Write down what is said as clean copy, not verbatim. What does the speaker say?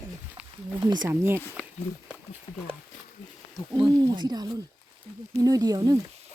โอ้มีสามแยก ตก โอ้สีดาลุ่น มีหน่วยเดียวนึง